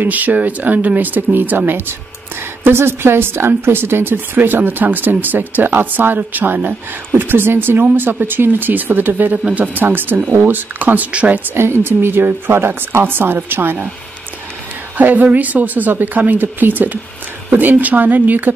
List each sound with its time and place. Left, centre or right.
0.0 s a woman's voice: right
11.5 s a woman's voice: right
15.0 s speech: right